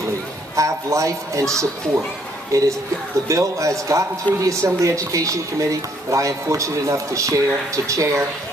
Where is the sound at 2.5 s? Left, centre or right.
Right.